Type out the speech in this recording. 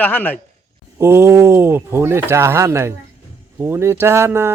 টাহা নাই। ও, ফোনে টাহা নাই, ফোনে টাহা নাই।